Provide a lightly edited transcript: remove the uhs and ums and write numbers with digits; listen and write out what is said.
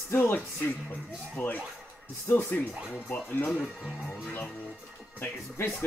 Still like the same place, but like it's still the same level, but an underground level. Like it's basically.